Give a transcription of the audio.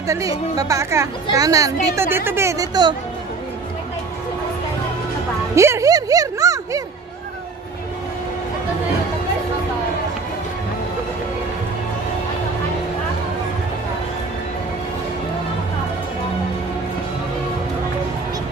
Dali, baba ka. Kanan. Dito, dito, be, dito. Here, here, here. No, here.